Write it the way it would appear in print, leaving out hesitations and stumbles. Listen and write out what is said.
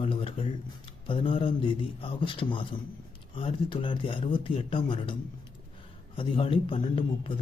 அவர்கள் 16ஆம் தேதி ஆகஸ்ட் மாதம் 1968ஆம் வருடம் அதிகாலை 12:30.